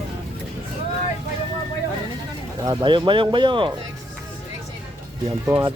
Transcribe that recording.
Ah, bayo, bayong, bayo. Yan po ang